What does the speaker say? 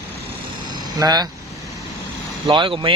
นะ100 กว่าเมตร